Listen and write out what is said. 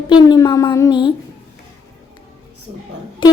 చెప్పింది మా mummy. Super.